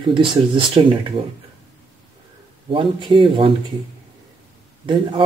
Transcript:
To this resistor network, 1K, 1K. Then.